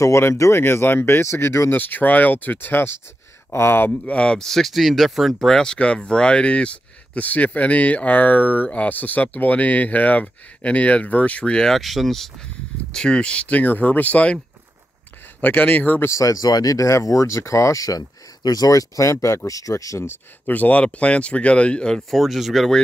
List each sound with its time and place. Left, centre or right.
0.0 s speech: left
0.7 s speech: left
1.8 s speech: left
4.0 s speech: centre
4.5 s speech: centre
5.5 s speech: centre
15.4 s speech: left
16.1 s speech: left
20.1 s speech: left; by 22.0 s centre
22.1 s speech: centre